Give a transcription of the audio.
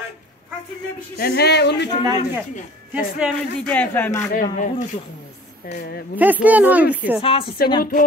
Fasulye pişirsin. Ben he onun için dedim. Fesleğen dedi Efraim abi bana kurudu kız. Fesleğen hangisi? İşte bunu.